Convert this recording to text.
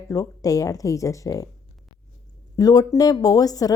લોટ તૈયાર થઈ જશે. લોટને બહુ જ સરસ.